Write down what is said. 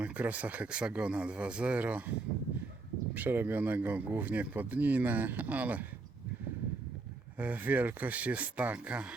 Krosa Heksagona 2.0, przerobionego głównie pod ninę, ale wielkość jest taka.